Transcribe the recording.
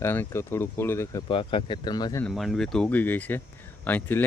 કારણ કે થોડું કોળું દેખાય, પણ આખા ખેતરમાં છે ને માંડવી તો ઉગી ગઈ છે. અહીંથી.